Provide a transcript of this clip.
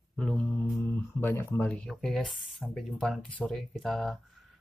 Belum banyak kembali. Oke guys, sampai jumpa nanti sore kita.